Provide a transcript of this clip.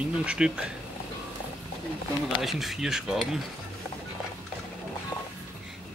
Verbindungsstück. Und dann reichen 4 Schrauben.